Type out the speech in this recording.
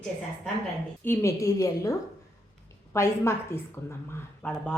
చేసేస్తాను రండి. ఈ మెటీరియల్ పైజమాకు తీసుకుందమ్మా వాళ్ళ.